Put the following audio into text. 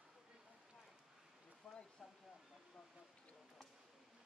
We try sometimes, but not.